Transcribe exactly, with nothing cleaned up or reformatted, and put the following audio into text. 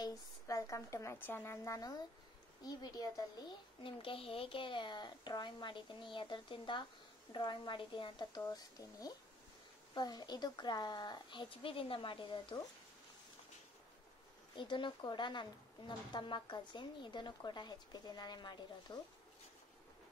Guys, welcome to my channel. ನಾನು ಈ ವಿಡಿಯೋದಲ್ಲಿ ನಿಮಗೆ ಹೇಗೆ ಡ್ರಾಯಿಂಗ್ ಮಾಡಿದ್ದೀನಿ, ಎದ್ರದಿಂದ ಡ್ರಾಯಿಂಗ್ ಮಾಡಿದ್ದೀನಿ ಅಂತ ತೋರಿಸ್ತೀನಿ. ಇದು ಗ್ರಾ ಹೆಚ್ ಬಿದಿಂದ ಮಾಡಿರೋದು. ಇದನ್ನು ಕೂಡ ನನ್ನ ನಮ್ಮ ತಮ್ಮ ಕಸಿನ್, ಇದನ್ನು ಕೂಡ ಹೆಚ್ ಬಿದಿಂದನೇ ಮಾಡಿರೋದು.